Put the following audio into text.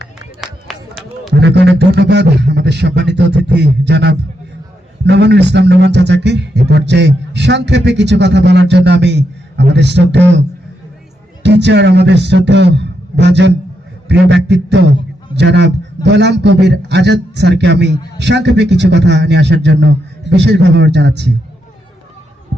অনেক অনেক ধন্যবাদ আমাদের সম্মানিত অতিথি জনাব নোমানুল ইসলাম নোমান চাচাকে। এ পর্যায়ে সংক্ষেপে কিছু কথা বলার জন্য আমি আমাদের শ্রদ্ধেয় টিচার, আমাদের শ্রদ্ধেয় ভাজন প্রিয় ব্যক্তিত্ব জনাব গোলাম কবির আজাদ স্যারকে আমি সংক্ষেপে কিছু কথা নিয়ে আসার জন্য বিশেষভাবে অনুরোধ জানাচ্ছি।